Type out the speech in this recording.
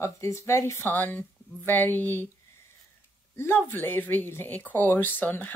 of this very fun, very lovely, really, course on